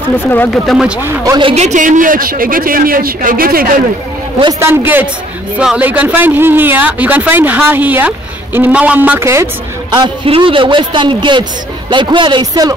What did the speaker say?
Oh, egate ini yoki, egate ini yoki, egate ikalwe Western Gate. So like, you can find her here in Mawa Market, through the Western Gate, like where they sell.